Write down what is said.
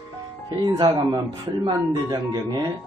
해인사 가면 팔만대장경에